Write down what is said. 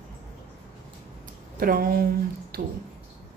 Pronto.